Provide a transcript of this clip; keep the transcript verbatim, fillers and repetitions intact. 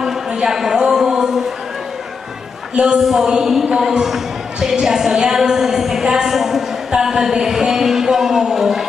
Los yacorobos, los poincos, chenchasoleados en este caso, tanto el vergel como